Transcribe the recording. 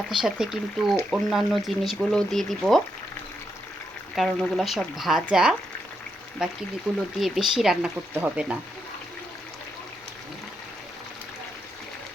সাথে সাথে কিন্তু অন্যান্য জিনিসগুলোও দিয়ে দিব, কারণ ওগুলো সব ভাজা, বাকিগুলো দিয়ে বেশি রান্না করতে হবে না।